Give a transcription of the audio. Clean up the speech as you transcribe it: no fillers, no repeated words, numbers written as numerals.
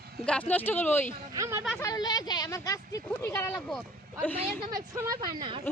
গাছ নষ্ট করবো ওই। আমার বাসায় লয়ে যায়, আমার গাছটি খুঁটি কাটা লাগবো। আর মায়ের জামাই সময় পায় না।